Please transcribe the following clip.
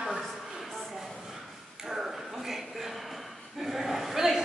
Works. Okay. Okay, good. Release.